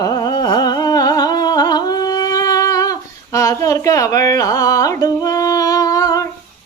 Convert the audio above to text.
அதற்கு அவள் ஆடுவாள்.